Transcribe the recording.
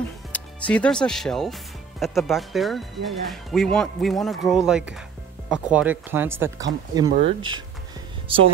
See, there's a shelf at the back there. Yeah. We want to grow like aquatic plants that come emerge. So.